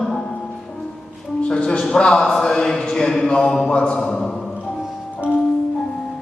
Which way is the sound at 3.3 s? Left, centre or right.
Centre.